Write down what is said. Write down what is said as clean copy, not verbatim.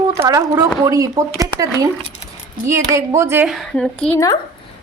তাড়াহুড়ো করি প্রত্যেকটা দিন, গিয়ে দেখবো যে কি না।